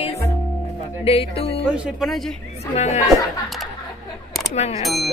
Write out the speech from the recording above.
Day 2. Oh, simpan aja. Semangat. Semangat.